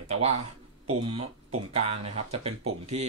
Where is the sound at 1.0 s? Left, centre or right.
Centre.